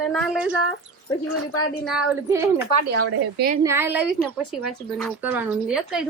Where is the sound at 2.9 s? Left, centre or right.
Right.